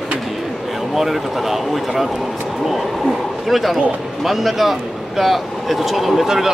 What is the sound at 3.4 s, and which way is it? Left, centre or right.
Speech, centre.